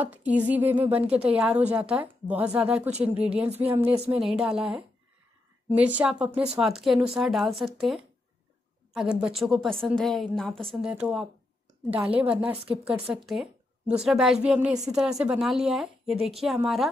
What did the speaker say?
बहुत easy way में बन के तैयार हो जाता है। बहुत ज़्यादा कुछ इंग्रेडिएंट्स भी हमने इसमें नहीं डाला है। मिर्च आप अपने स्वाद के अनुसार डाल सकते हैं, अगर बच्चों को पसंद है ना पसंद है तो आप डालें, वरना स्किप कर सकते हैं। दूसरा बैच भी हमने इसी तरह से बना लिया है। ये देखिए हमारा।